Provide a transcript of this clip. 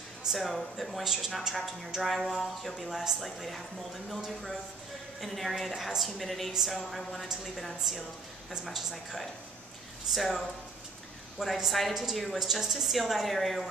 So that moisture is not trapped in your drywall. You'll be less likely to have mold and mildew growth in an area that has humidity, so I wanted to leave it unsealed as much as I could. So what I decided to do was just to seal that area.